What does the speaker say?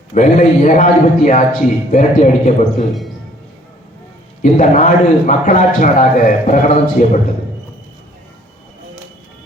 வெள்ளை ஏகாதிபத்திய ஆட்சி விரட்டி அடிக்கப்பட்டு இந்த நாடு மக்களாட்சி நாடாக பிரகடனம் செய்யப்பட்டது.